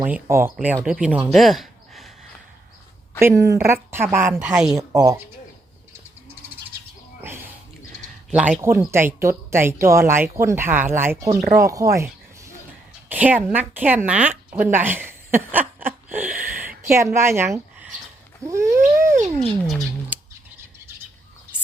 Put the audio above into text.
วยออกแล้วเด้อพี่น้องเด้อ เป็นรัฐบาลไทยออก หลายคนใจจดใจจ่อ หลายคนถ่า หลายคนรอคอย แค้นนักแค้นหนา เพิ่นได้ แค้นว่าหยัง